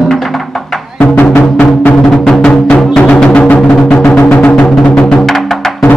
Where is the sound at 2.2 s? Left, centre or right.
Centre.